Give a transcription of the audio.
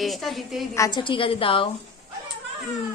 আচ্ছা ঠিক আছে, দাও।